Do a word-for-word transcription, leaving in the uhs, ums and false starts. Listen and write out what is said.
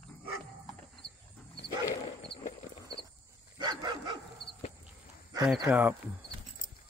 Back up.